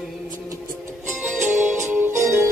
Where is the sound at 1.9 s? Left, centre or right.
Right.